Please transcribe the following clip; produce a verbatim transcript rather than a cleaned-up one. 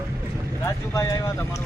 રાજુભાઈ આવ્યા હતા. મારો.